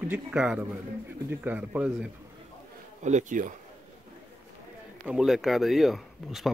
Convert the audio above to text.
De cara, velho. Fico de cara, por exemplo. Olha aqui, ó. A molecada aí, ó. Os